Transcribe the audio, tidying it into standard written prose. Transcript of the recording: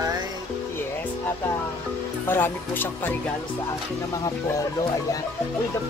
Yes, at marami po siyang parigalo sa akin ng mga polo. Ayan. Uy, the